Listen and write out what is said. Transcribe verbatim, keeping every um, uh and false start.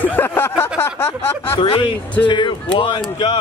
Three, two, one, go.